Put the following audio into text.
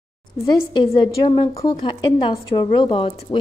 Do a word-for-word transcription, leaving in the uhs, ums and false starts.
This is a German KUKA industrial robot. We